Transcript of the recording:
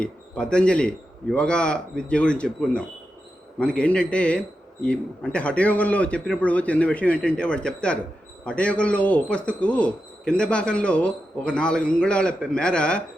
పతంజలి యోగా విద్య గురించి చెప్పుకుందాం. మనకేంటంటే అంటే హఠయోగంలో చెప్పినప్పుడు చిన్న విషయం ఏంటంటే వాళ్ళు చెప్తారు, హఠయోగంలో ఉపస్థకు కింద భాగంలో ఒక 4 అంగుళాల మేర